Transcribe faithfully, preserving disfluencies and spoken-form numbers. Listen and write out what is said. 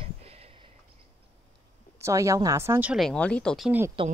再有芽生出嚟，我呢度天氣凍。